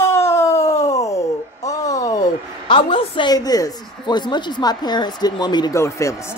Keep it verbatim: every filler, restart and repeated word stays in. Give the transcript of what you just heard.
Oh, oh, I will say this. For as much as my parents didn't want me to go to Fayetteville.